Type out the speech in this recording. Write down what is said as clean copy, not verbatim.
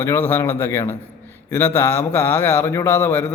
അറിഞ്ഞൂടാത്ത സാധനങ്ങൾ എന്തൊക്കെയാണ് ഇതിനകത്ത്? നമുക്ക് ആകെ അറിഞ്ഞൂടാതെ വരുന്ന.